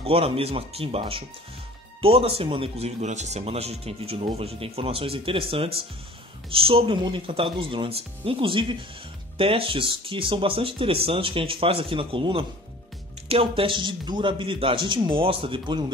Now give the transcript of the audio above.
Agora mesmo aqui embaixo. Toda semana, inclusive durante a semana, a gente tem vídeo novo, a gente tem informações interessantes sobre o mundo encantado dos drones. Inclusive, testes que são bastante interessantes que a gente faz aqui na coluna, que é o teste de durabilidade. A gente mostra depois de um